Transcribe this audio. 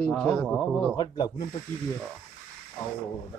او غټ بلاکونه پکې دي. او.